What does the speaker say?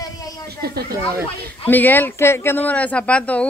Miguel, ¿qué número de zapato?